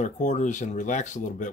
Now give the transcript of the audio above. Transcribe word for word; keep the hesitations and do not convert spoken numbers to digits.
Their quarters and relax a little bit.